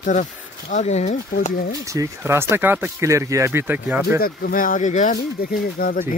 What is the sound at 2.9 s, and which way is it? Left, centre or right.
Speech, right.